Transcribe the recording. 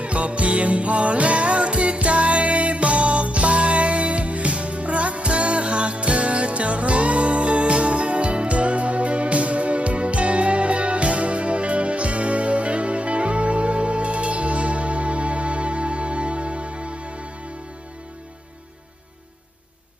ก็เพียงพอแล้วที่ใจบอกไป รักเธอหากเธอจะรู้